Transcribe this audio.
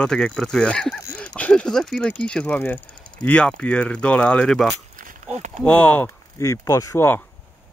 Rotek jak pracuje. Za chwilę kij się złamie. Ja pierdolę, ale ryba. O kurwa. O, i poszło.